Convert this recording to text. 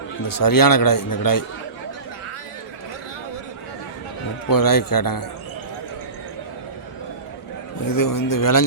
இந்த சரியான கிடாய். இந்த கிடாய் 30 ரூபாய்க்கு கேட்டாங்க. இது வந்து விளைஞ்ச.